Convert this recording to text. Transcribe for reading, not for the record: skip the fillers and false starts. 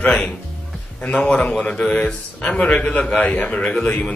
Drying. And now what I'm gonna do is, I'm a regular guy, I'm a regular human.